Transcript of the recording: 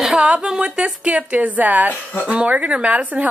Problem with this gift is that Morgan or Madison